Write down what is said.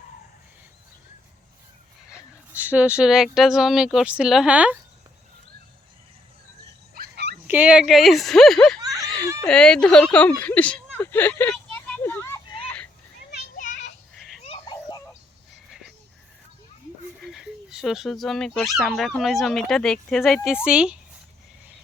শ্বশুর একটা জমি করছিল, হ্যাঁ কে আগাইছে এই ধর কম্পিটিশন। শ্বশুর জমি করছে, আমরা এখন ওই জমিটা দেখতে যাইতেছি।